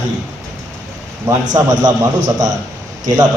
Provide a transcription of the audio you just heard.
माणसामधला माणूस आता केला.